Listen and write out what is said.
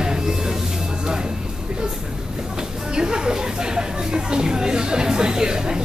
You have.